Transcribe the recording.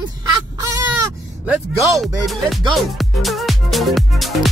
Let's go, baby. Let's go.